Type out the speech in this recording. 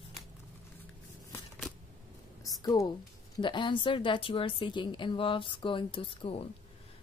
School. The answer that you are seeking involves going to school.